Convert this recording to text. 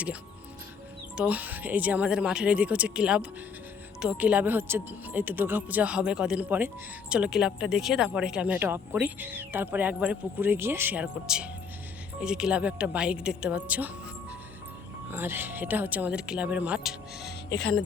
তো এই যে আমাদের মাঠের এদিকে হচ্ছে ক্লাব। তো ক্লাবে হচ্ছে এই তো দুর্গাপূজা হবে কদিন পরে। চলো ক্লাবটা দেখিয়ে তারপরে ক্যামেরাটা অফ করি, তারপরে একবারে পুকুরে গিয়ে শেয়ার করছি। এই যে ক্লাবে একটা বাইক দেখতে পাচ্ছ, আর এটা হচ্ছে আমাদের ক্লাবের মাঠ। এখানে।